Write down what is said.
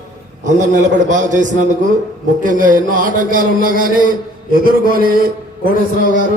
అందరు నిలబడి బాగా చేసినందుకు, ముఖ్యంగా ఎన్నో ఆటంకాలు ఉన్నా కానీ ఎదుర్కొని కోటేశ్వరరావు గారు.